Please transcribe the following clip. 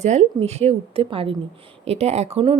ভেজাল মিশে উঠতে পারেনি। এটা এখনও।